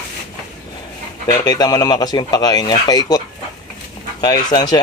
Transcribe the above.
Pero kita mo naman kasi yung pakain niya, paikot. Kahit saan siya.